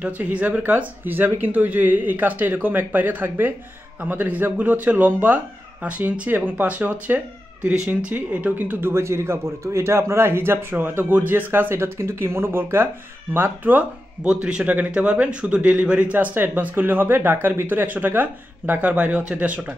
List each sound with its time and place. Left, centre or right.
0.0 s a man's voice: right
8.5 s speech: right
9.0 s a man's voice: right
14.2 s a man's voice: centre